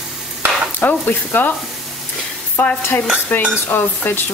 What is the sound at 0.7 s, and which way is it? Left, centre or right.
Stir, left.